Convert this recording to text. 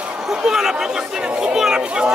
Khuphuka lapha enkosini, khuphuka lapha enkosini.